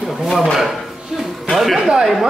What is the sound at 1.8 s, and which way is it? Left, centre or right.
Speech, centre.